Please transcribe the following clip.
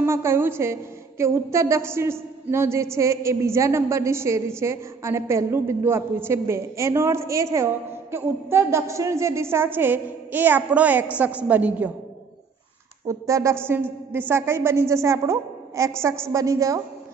કહ્યું છે કે ઉત્તર દક્ષિણનો જે છે એ બીજા નંબરની શેરી છે અને પહેલું બિંદુ આપ્યું છે 2. એનો અર્થ એ થયો કે ઉત્તર દક્ષિણ જે દિશા છે એ આપણો એક્સ અક્ષ બની ગયો. ઉત્તર દક્ષિણ દિશા કઈ બની જશે? આપણો એક્સ અક્ષ બની ગયો.